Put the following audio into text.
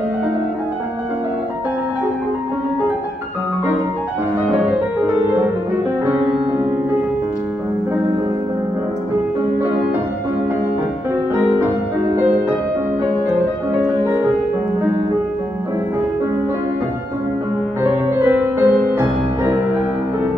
(no speech)